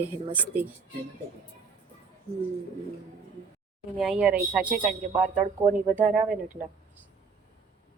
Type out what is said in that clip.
મસ્તી. અહીંયા રાખ્યા છે કારણ કે બહાર તડકો ની વધારે આવે ને એટલે.